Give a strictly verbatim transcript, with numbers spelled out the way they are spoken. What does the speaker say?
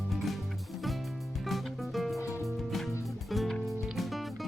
(no speech)